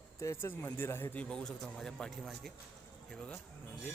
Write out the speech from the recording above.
त्याचंच मंदिर आहे. तुम्ही बघू शकता माझ्या पाठीमागे, हे बघा मंदिर.